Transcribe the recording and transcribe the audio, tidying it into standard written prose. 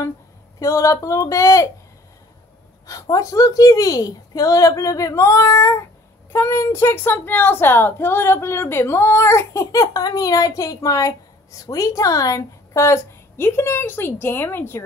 Peel it up a little bit. Watch a little TV. Peel it up a little bit more. Come and check something else out. Peel it up a little bit more. You know, I mean, I take my sweet time because you can actually damage your